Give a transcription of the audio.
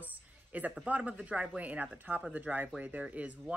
Is at the bottom of the driveway, and at the top of the driveway there is one.